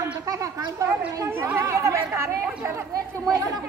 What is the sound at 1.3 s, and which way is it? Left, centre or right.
Speech, right.